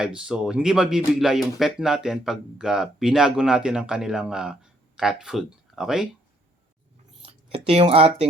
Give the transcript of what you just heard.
So, hindi mabibigla yung pet natin pag binago natin ang kanilang cat food. Okay? Ito yung ating